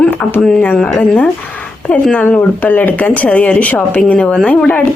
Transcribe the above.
അപ്പം ഞങ്ങളിന്ന് പെരുന്നാളിന് ഉടുപ്പെല്ലാം എടുക്കാൻ ചെറിയൊരു ഷോപ്പിങ്ങിന് പോകുന്ന. ഇവിടെ അടുത്ത്.